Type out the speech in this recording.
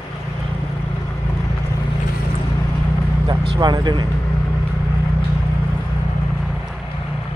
That's one, isn't it?